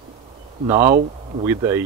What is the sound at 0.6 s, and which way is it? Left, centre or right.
Speech, centre.